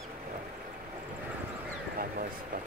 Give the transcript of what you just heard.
Vamos.